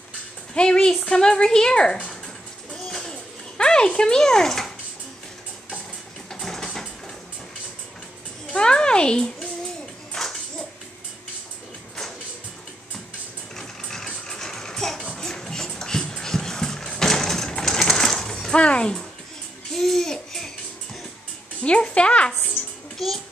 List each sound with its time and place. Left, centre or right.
0.6 s a woman's voice: centre
2.7 s a sound: centre
6.4 s engine: centre
8.5 s a child's voice: centre
13.6 s mechanisms: centre
14.0 s music: centre
15.0 s a sound: centre
18.5 s a sound: left
19.7 s babbling: centre
21.6 s music: left
22.9 s music: centre